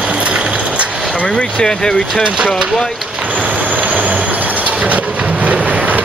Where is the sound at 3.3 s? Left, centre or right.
Right.